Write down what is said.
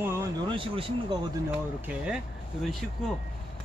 이런 식으로 심는 거거든요. 이렇게 이런 식으로.